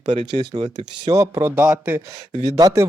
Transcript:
Перечислювати все, продати, віддати.